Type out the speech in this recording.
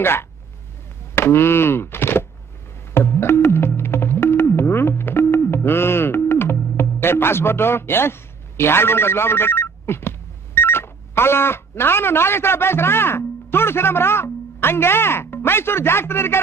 Passport. Yes. ఈ album కాస్త లోపల పెట్టు. హలో, நானும் நாகேஸ்வரா பேசுறேன். చూడు சிதம்பரம், அங்க மைசூர் ஜாக்சன் இருக்காரு.